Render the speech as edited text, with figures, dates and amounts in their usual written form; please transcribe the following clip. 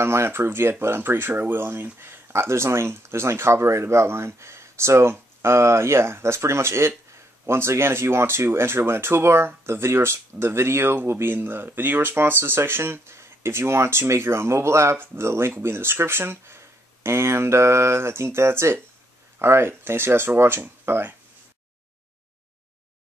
Mine approved yet, but I'm pretty sure I will. I mean, there's nothing copyrighted about mine. So, yeah, that's pretty much it. Once again, if you want to enter to win a toolbar, the video will be in the video responses section. If you want to make your own mobile app, the link will be in the description. And I think that's it. Alright, thanks guys for watching. Bye.